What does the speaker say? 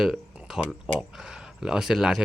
อร์ถอดออก แล้วเอาเส้นลายที่